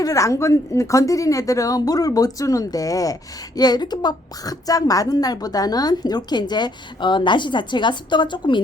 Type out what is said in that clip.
안 건드린 애들은 물을 못 주는데, 예, 이렇게 막 바짝 마른 날보다는 이렇게 이제 날씨 자체가 습도가 조금.